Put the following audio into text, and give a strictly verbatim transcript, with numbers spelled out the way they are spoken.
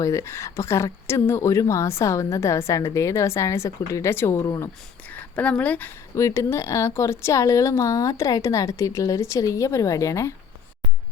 പോയത്. അപ്പോൾ കറക്റ്റ് ഇന്ന് ഒരു മാസം ആവുന്ന ദിവസമാണ്. ഇതേ ദിവസമാണ് സക്കുട്ടിയുടെ ചോറൂണും. അപ്പോൾ നമ്മൾ വീട്ടിൽ നിന്ന് കുറച്ച് ആളുകൾ മാത്രമായിട്ട് നടത്തിയിട്ടുള്ളൊരു ചെറിയ പരിപാടിയാണേ.